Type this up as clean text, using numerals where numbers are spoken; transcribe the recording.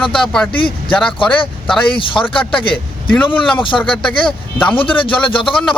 জনতা party যারা করে তারা এই সরকারটাকে, তৃণমূল নামক সরকারটাকে দামোদরের জলে যতক্ষণ না।